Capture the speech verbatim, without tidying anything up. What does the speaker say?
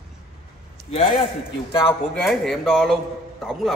Ghế thì chiều cao của ghế thì em đo luôn, tổng là.